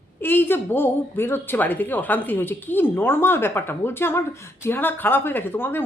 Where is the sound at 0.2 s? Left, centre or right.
Left.